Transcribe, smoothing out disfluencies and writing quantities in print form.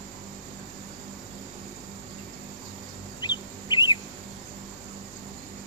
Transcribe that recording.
(no speech)